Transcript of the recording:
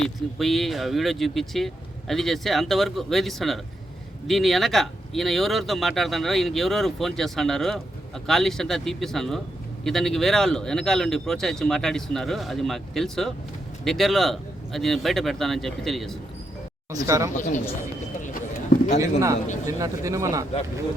పోయి ఆ వీడియో చూపించి అది చేస్తే అంతవరకు వేధిస్తున్నారు. దీని వెనక ఈయన ఎవరెవరితో మాట్లాడుతున్నారు, ఈయనకి ఎవరెవరు ఫోన్ చేస్తున్నారు, ఆ కాల్ లిస్ట్ అంతా తీపిస్తాను. ఇతనికి వేరే వాళ్ళు వెనకాల నుండి ప్రోత్సహించి మాట్లాడిస్తున్నారు, అది మాకు తెలుసు. దగ్గరలో అది నేను బయట పెడతానని చెప్పి తెలియజేస్తున్నాను. నమస్కారం. నిన్నటి దినమున.